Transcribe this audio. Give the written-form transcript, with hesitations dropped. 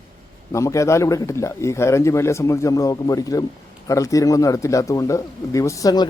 നമുക്ക് ഏതായാലും ഇവിടെ കിട്ടില്ല. ഈ ഹൈറേഞ്ച് മേഖലയെ സംബന്ധിച്ച് നമ്മൾ നോക്കുമ്പോൾ ഒരിക്കലും കടൽ തീരങ്ങളൊന്നും അടുത്തില്ലാത്തതുകൊണ്ട് ദിവസങ്ങൾ.